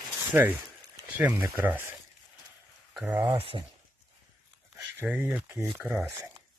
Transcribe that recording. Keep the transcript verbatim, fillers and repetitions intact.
Цей чим не красень? Красень. Ще й який красень.